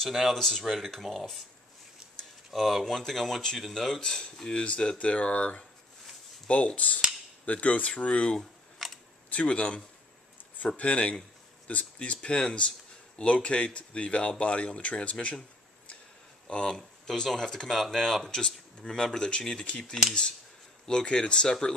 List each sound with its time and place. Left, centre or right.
0.1 s speech: centre
2.5 s speech: centre
8.7 s camera: centre
9.3 s speech: left
10.8 s speech: left
16.4 s speech: centre
19.8 s speech: centre
20.8 s speech: centre